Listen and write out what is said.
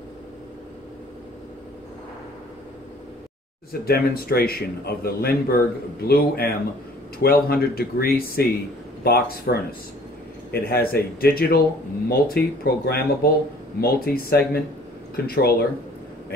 This is a demonstration of the Lindberg Blue M 1200 degree C box furnace. It has a digital multi-programmable multi-segment controller, a